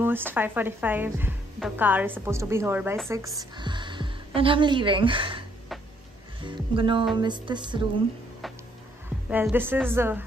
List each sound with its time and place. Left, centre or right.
0.0 s speech: centre
6.4 s speech: centre
9.3 s speech: centre